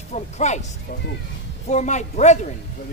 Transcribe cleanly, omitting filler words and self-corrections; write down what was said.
From Christ. For who? For my brethren.